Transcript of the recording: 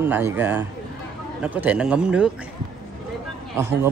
Này nó có thể nó ngấm nước. À, không ngấm.